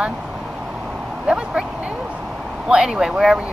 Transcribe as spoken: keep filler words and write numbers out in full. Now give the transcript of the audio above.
That was breaking news? Well, anyway, wherever you